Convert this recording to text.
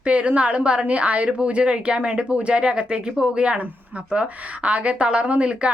പേരും നാളും പറഞ്ഞ് ആ ഒരു പൂജ കഴിക്കാൻ വേണ്ടി പൂജാരി അകത്തേക്ക് പോവുകയാണ്. അപ്പോൾ ആകെ തളർന്നു നിൽക്കുകയാണ്.